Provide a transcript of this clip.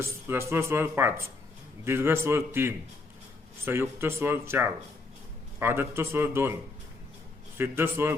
ऱ्हस्व स्वर 5, दीर्घ स्वर 3, संयुक्त स्वर 4, आदत्त स्वर 2, सिद्ध स्वर.